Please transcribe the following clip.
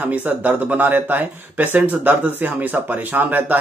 हमेशा दर्द बना रहता है, पेशेंट्स दर्द से हमेशा परेशान रहता।